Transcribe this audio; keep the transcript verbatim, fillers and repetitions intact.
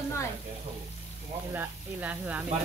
Ila ila.